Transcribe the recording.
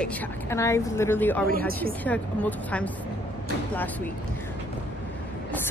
Shake Shack, and I've literally already had Shake Shack multiple times last week.